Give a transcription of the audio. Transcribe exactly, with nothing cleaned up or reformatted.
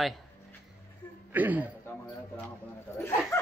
Ay. Vamos a ver, te la vamos a poner en la cabeza.